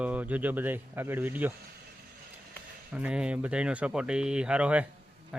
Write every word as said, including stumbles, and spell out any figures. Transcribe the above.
જોજો બધાય આગળ વિડીયો અને બધાયનો સપોર્ટ એ સારો છે.